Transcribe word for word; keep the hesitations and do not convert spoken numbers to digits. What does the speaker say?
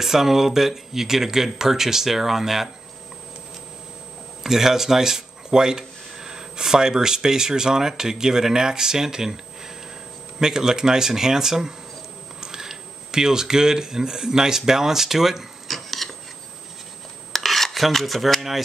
Thumb a little bit, you get a good purchase there on that. It has nice white fiber spacers on it to give it an accent and make it look nice and handsome. Feels good and nice balance to it. Comes with a very nice